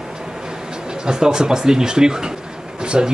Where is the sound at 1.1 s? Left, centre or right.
Centre.